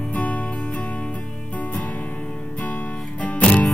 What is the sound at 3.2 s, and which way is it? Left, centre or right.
Music, left.